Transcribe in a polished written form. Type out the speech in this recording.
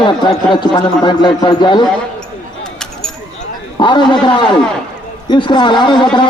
Tractor వచ్చి బండిని పాయింట్లు ఏర్పాటు చేయాలి. ఆరో జత రావాలి, తీసుకురావాలి. ఆరో జత.